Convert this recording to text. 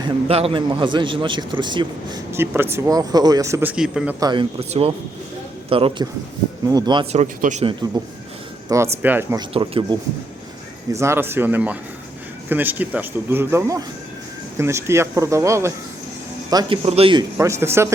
Легендарний магазин жіночих трусів, який працював, о, я себе скільки пам'ятаю, він працював та років, ну, 20 років точно він тут був. 25, може, років був. І зараз його нема. Книжки теж тут дуже давно. Книжки як продавали, так і продають. Бачите, все.